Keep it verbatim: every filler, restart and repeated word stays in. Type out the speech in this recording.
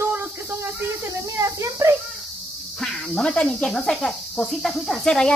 Todos los que son así se me mira siempre. Ah, no me estás mintiendo, no sé qué cositas fuiste a hacer allá.